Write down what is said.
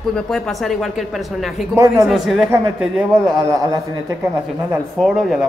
Pues me puede pasar igual que el personaje. Bueno, Lucy, déjame te llevo a la Cineteca Nacional, al Foro y a la